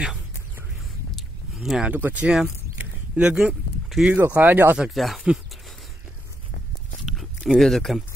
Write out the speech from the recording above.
यहाँ तो कच्चे हैं लेकिन ठीक है, खाया जा सकता है। ये देखें।